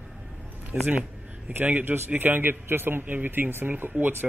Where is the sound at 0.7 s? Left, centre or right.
Right.